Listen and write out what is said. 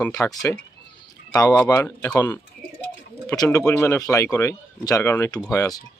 থাকছে, তাও আবার এখন প্রচণ্ড পরিমাণে ফ্লাই করে, যার কারণে একটু ভয় আছে।